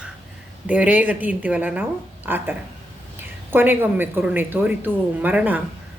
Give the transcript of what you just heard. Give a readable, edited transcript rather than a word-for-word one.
ದೇವರೇ ಗತಿ ಅಂತೀವಲ್ಲ ನಾವು, ಆ ಥರ. ಕೊನೆಗೊಮ್ಮೆ ಕರುಣೆ ತೋರಿತು ಮರಣ.